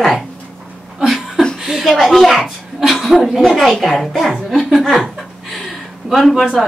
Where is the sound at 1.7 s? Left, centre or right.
Centre.